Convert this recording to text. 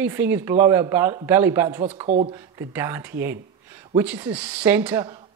Fingers below our belly buttons, what's called the Dantien, which is the center